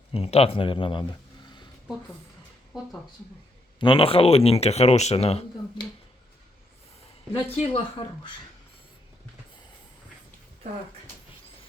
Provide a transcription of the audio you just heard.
Ну так, наверное, надо. Отак. Отак собі. Но оно холодненькое, хорошее, на. Да. Для тіла хороше. Так.